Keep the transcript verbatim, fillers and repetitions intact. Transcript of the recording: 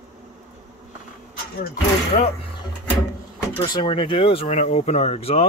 We're gonna close it up. First thing we're gonna do is we're gonna open our exhaust.